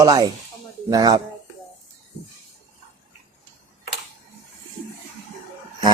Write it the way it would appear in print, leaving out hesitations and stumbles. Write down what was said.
าไหร่ นะครับ